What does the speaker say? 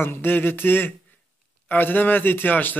Devleti ertelemez ihtiyaçtı.